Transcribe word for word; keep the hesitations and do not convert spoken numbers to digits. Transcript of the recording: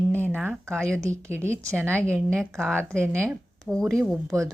ಎಣ್ಣೆನ ಕಾಯೋದಿಕ್ಕಿಡಿ. ಚೆನ್ನಾಗಿ ಎಣ್ಣೆ ಕಾದ್ರೇ ಪೂರಿ ಉಬ್ಬೋದು.